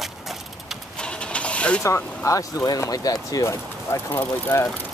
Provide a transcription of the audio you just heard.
Every time I used to land them like that too. I come up like that.